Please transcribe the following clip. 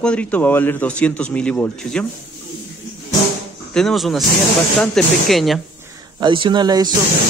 Cuadrito va a valer 200 milivoltios, ¿ya? Tenemos una señal bastante pequeña. Adicional a eso,